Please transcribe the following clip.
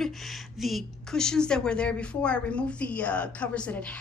The cushions that were there before. I removed the covers that it